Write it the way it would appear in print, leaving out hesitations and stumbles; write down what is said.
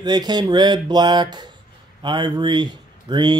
They came red, black, ivory, green.